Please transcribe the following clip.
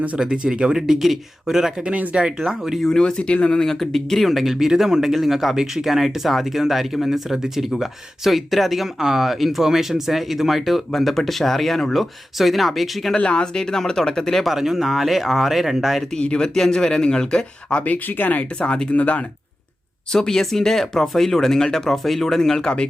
ശ്രദ്ധിച്ചിരിക്കുക. ഒരു ഡിഗ്രി, ഒരു റെക്കഗ്നൈസ്ഡ് ആയിട്ടുള്ള ഒരു യൂണിവേഴ്സിറ്റിയിൽ നിന്ന് നിങ്ങൾക്ക് ഡിഗ്രി ഉണ്ടെങ്കിൽ, ബിരുദമുണ്ടെങ്കിൽ നിങ്ങൾക്ക് അപേക്ഷിക്കാനായിട്ട് സാധിക്കുന്നതായിരിക്കുമെന്ന് ശ്രദ്ധിച്ചിരിക്കുക. സോ ഇത്രയധികം ഇൻഫർമേഷൻസ് ഇതുമായിട്ട് ബന്ധപ്പെട്ട് ഷെയർ ചെയ്യാനുള്ളൂ. സോ ഇതിന് അപേക്ഷിക്കേണ്ട ലാസ്റ്റ് ഡേറ്റ് നമ്മൾ തുടക്കത്തിലേ പറഞ്ഞു, 4/6/2025 വരെ നിങ്ങൾക്ക് അപേക്ഷിക്കാനായിട്ട് സാധിക്കുന്നതാണ്. സോ PSCന്റെ പ്രൊഫൈലിലൂടെ, നിങ്ങളുടെ പ്രൊഫൈലിലൂടെ നിങ്ങൾക്ക്.